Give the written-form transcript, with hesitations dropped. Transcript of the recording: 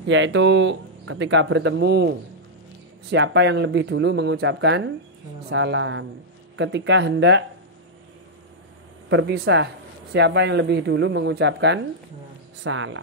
Yaitu ketika bertemu, siapa yang lebih dulu mengucapkan salam. Ketika hendak berpisah, siapa yang lebih dulu mengucapkan salam.